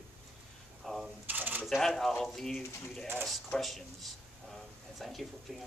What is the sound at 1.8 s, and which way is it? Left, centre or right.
Speech, centre.